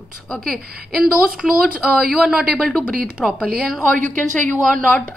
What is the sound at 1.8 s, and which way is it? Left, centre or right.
Speech, centre.